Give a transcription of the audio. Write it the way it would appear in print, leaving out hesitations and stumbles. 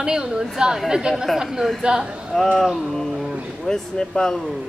नै हुनुहुन्छ होइन, देख्न सक्नुहुन्छ। वेस्ट नेपाल।